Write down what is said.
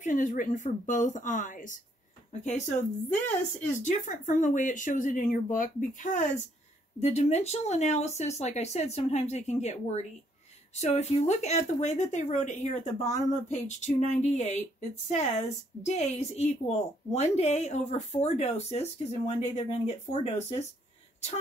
Is written for both eyes. Okay, so this is different from the way it shows it in your book because the dimensional analysis, like I said, sometimes it can get wordy. So if you look at the way that they wrote it here at the bottom of page 298, it says days equal 1 day over 4 doses, because in one day they're going to get 4 doses,